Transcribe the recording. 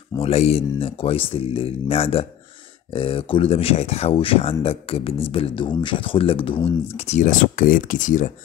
ملين كويس للمعدة. كل ده مش هيتحوش عندك. بالنسبة للدهون مش هيدخل لك دهون كتيرة، سكريات كتيرة.